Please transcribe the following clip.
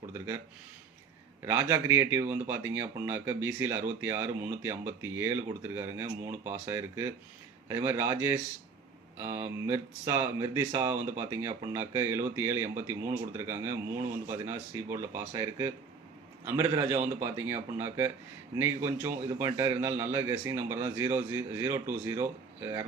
கொடுத்துருக்கார். ராஜா கிரியேட்டிவ் வந்து பார்த்தீங்க அப்படின்னாக்கா பிசியில் 66 357 கொடுத்துருக்காருங்க. 3 பாஸ் ஆகிருக்கு. அதே மாதிரி ராஜேஷ் மிர்திசா வந்து பார்த்தீங்க அப்படின்னாக்கா 77 83 கொடுத்துருக்காங்க. 3 வந்து பார்த்தீங்கன்னா சி போர்டில் பாஸ் ஆகிருக்கு. அமிர்த ராஜா வந்து பார்த்தீங்க அப்படின்னாக்க இன்றைக்கி கொஞ்சம் இது பண்ணிட்டார், இருந்தாலும் நல்ல கெஸிங் நம்பர் தான். 0020.